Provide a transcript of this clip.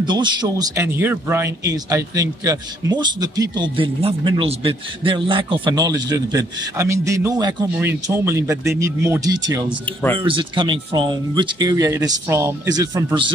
Those shows, and here, Brian, is I think most of the people, they love minerals, but their lack of a knowledge a little bit. I mean, they know aquamarine, tourmaline, but they need more details. Right. Where is it coming from? Which area it is from? Is it from Brazil?